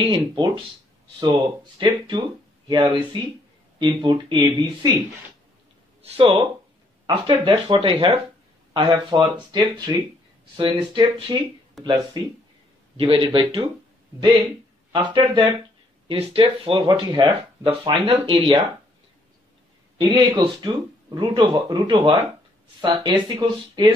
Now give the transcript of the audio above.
Inputs. So step 2, here we see input A, B, C. So after that, what I have for step 3. So in step 3 plus C divided by 2. Then after that, in step 4, what we have, the final area equals to root over S equals S.